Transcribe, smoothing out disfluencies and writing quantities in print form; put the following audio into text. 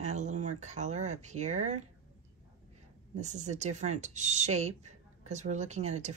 Add a little more color up here. This is a different shape because we're looking at a different